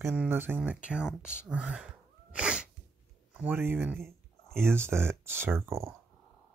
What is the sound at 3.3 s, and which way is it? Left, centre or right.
Speech, centre.